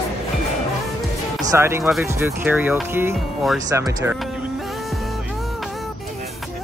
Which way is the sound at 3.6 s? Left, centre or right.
Centre.